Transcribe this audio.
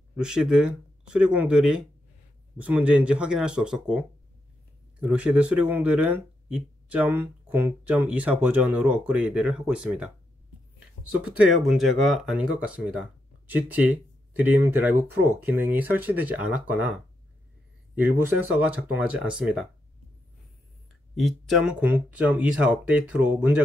루시드 수리공들이 무슨 문제인지 확인할 수 없었고, 루시드 수리공들은 2.0.24 버전으로 업그레이드를 하고 있습니다. 소프트웨어 문제가 아닌 것 같습니다. GT 드림 드라이브 프로 기능이 설치되지 않았거나 일부 센서가 작동하지 않습니다. 2.0.24 업데이트로 문제가